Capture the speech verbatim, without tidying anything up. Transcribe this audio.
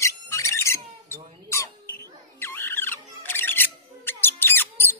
Go ini.